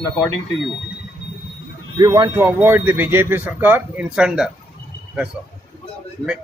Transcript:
According to you? We want to avoid the BJP Sarkar in center. That's all.